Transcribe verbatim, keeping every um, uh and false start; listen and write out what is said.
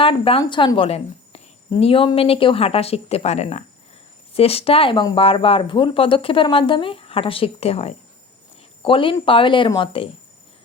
Branson বলেন, নিয়ম মেনে কেউ হাঁটা শিখতে পারে না, চেষ্টা এবং বারবার ভুল পদক্ষেপের মাধ্যমে হাঁটা শিখতে হয়। কলিন পাওয়েলের মতে।